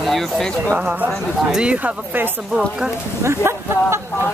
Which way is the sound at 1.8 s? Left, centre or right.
Right.